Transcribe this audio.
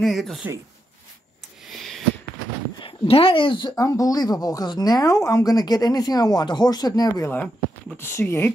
You get to see. That is unbelievable, because now I'm going to get anything I want. The Horsehead Nebula with the CH.